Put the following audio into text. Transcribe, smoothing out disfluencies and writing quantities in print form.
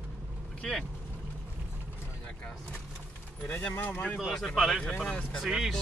¿Quién? No, ya casi. Hubiera llamado mami para Que todo se que nos ayuden a parece, pero sí. descargar todo.